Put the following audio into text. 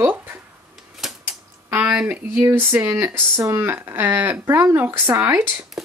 Up. I'm using some brown oxide.